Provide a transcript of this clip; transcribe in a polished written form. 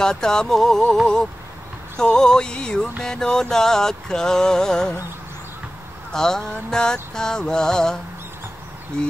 も遠い夢の中、あなたは。